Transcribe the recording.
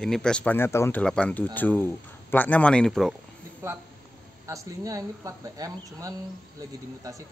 Ini Vespanya tahun 87. Platnya mana ini, Bro? Ini plat aslinya ini plat BM, cuman lagi dimutasi.